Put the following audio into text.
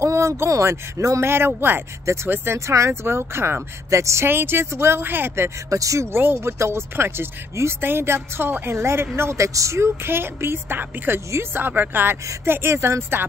On going no matter what. The twists and turns will come. The changes will happen, but you roll with those punches. You stand up tall and let it know that you can't be stopped because you serve a God that is unstoppable.